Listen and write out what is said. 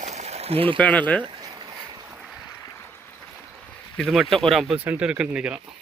3 panel. இது மட்டும் ஒரு 50 சென்ட் இருக்குன்னு நினைக்கிறேன்.